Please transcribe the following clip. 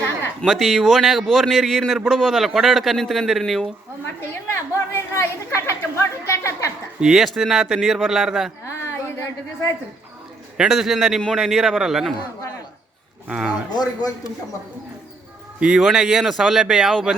ಮತ್ತು ಈ ಓಣ್ಯಾಗ ಬೋರ್ ನೀರು ಗೀರ್ ನೀರು ಬಿಡ್ಬೋದಲ್ಲ, ಕೊಡ ಹಿಡ್ಕೊಂಡು ನಿಂತ್ಕೊಂಡಿರಿ ನೀವು. ಮತ್ತೆ ಇಲ್ಲ, ಬೋರ್ ನೀರು ಇದು ಕಟ್ಟತ್ತೆ, ಮೋಟ್ರ್ ಕೆಟ್ಟತ್ತ. ಎಷ್ಟು ದಿನ ಆತು ನೀರು ಬರ್ಲಾರ್ದ? ಈಗ 8 ದಿವಸ ಆಯ್ತು. 8 ದಿವಸದಿಂದ ನಿಮ್ಮ ಓಣ್ಯಾಗ ನೀರ ಬರಲ್ಲ ನಮ್ಮ. ಹಾಂ. ಬೋರಿಗೆ ಹೋಗಿ ತುಂಬ್ಕೊಂಬರ್ತೀವಿ. ಈ ಓಣ್ಯಾಗ ಏನು ಸೌಲಭ್ಯ ಯಾವ ಬಂದ?